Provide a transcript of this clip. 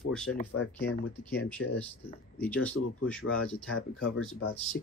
475 cam with the cam chest, the adjustable push rods, the tappet covers, about